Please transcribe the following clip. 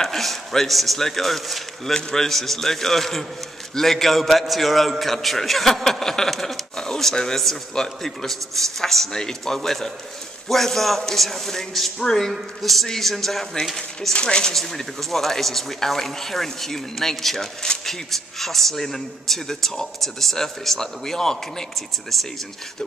Racist Lego, racist Lego. Lego back to your own country. Also, there's sort of like people are fascinated by weather. Weather is happening, spring, the seasons are happening. It's quite interesting really, because what that is, is our inherent human nature keeps hustling and to the top, to the surface, like that we are connected to the seasons, that